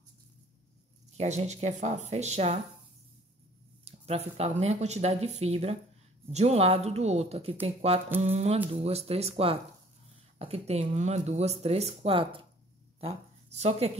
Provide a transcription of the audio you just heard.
Que a gente quer fechar pra ficar a mesma quantidade de fibra de um lado do outro. Aqui tem quatro, uma, duas, três, quatro. Aqui tem uma, duas, três, quatro, tá? Só que aqui